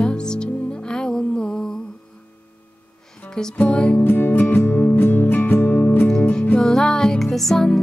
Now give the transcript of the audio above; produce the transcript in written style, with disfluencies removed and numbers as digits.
Just an hour more. 'Cause boy, you're like the sun.